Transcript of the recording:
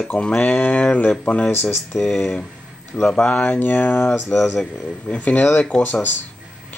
Comer, le pones la bañas, le das infinidad de cosas.